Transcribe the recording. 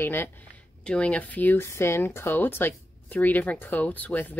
It, doing a few thin coats, like 3 different coats with